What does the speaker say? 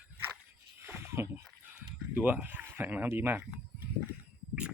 ดูว่าแหล่งน้ำดีมาก